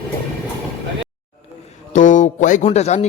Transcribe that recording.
তো কয়েক ঘন্টা জার্নি।